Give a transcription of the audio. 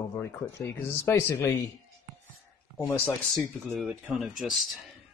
Very quickly, because it's basically almost like super glue. It kind of just